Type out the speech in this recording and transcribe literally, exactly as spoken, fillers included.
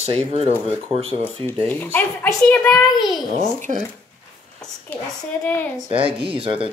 Savor it over the course of a few days. I, I see the baggies. Oh, okay. Let's get, let's see what it is. Baggies, are there?